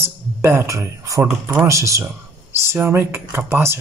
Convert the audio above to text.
Battery for the processor, ceramic capacitor.